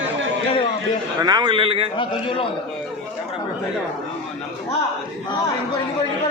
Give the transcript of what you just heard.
நாமக்கல் இல்லைங்க. கொஞ்சம் உள்ள வாங்க.